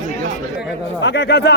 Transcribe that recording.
পাকা 1000।